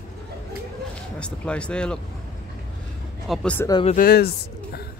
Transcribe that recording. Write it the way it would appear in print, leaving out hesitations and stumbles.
That's the place there, look. Opposite over there's.